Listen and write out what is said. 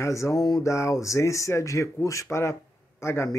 Razão da ausência de recursos para pagamento.